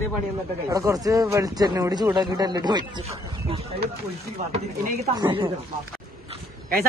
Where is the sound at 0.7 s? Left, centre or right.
Centre.